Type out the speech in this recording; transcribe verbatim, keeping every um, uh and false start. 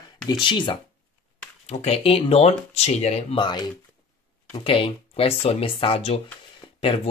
Decisa, ok? E non cedere mai, ok? Questo è il messaggio per voi.